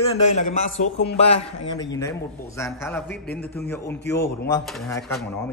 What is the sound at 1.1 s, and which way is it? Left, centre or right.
A man's voice, centre.